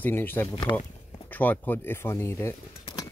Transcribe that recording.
16-inch zebra tripod if I need it.